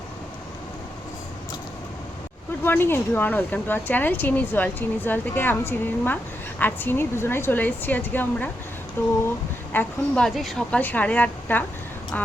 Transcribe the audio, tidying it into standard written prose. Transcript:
Good morning everyone, welcome to our channel Chini's World. Chini's World থেকে আমি চিনির মা আর চিনি দুজনেই চলে এসেছি আজকে আমরা। তো এখন বাজে সকাল 8:30।